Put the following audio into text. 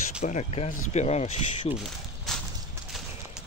Para casa esperar a chuva.